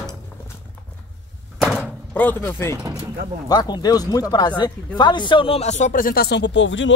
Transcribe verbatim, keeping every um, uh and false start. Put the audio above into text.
Pronto, meu filho. Tá bom. Vá com Deus, muito, muito prazer. Fale seu nome, a sua apresentação pro povo de novo.